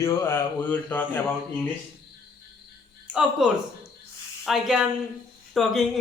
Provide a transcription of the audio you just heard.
We will talk about English. Of course, I can talking.